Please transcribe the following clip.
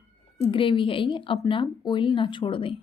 Gravy है ये अपने आप ऑयल ना छोड़ दें।